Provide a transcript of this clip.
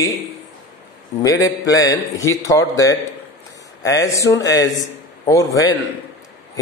Made a plan. He thought that as soon as or when